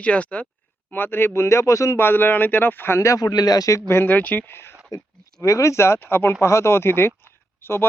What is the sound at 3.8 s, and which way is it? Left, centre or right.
Speech, left.